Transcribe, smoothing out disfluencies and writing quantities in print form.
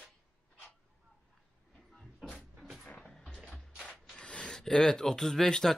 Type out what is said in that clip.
Evet, 35 dakika.